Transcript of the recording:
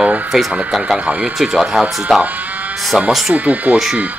非常的刚刚好，因为最主要他要知道什么速度过去。